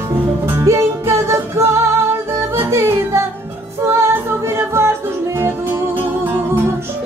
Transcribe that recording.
E em cada corda batida faz ouvir a voz dos medos.